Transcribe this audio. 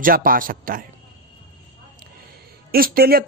पा सकता है। इस तेलिया।